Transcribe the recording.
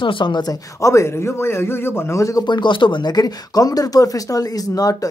सँग चाहिँ। अब हेर, यो भन्न खोजेको पोइन्ट कस्तो भन्दाखेरि computer professional is not.